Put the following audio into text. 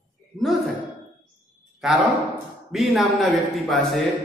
ન થાય, કારણ બી નામના વ્યક્તિ પાસે.